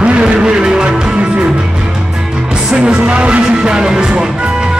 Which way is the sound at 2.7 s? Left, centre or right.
Right.